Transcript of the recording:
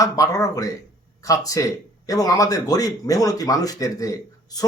বাটোয়ারা করে খাচ্ছে এবং আমাদের গরিব মেহনতি মানুষদের যে শ্রম।